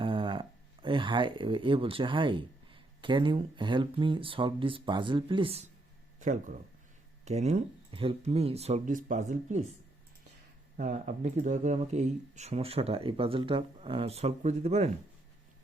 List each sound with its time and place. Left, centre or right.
0.0 s speech: right
10.8 s speech: right